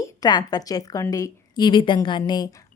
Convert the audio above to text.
Transfer చేసుకోండి. ఈ విధంగానే.